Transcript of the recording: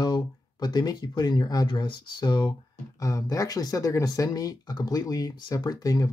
But they make you put in your address. So they actually said they're going to send me a completely separate thing of